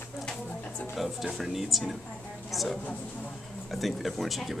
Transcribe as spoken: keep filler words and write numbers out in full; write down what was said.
Of different needs, you know. So I think everyone should give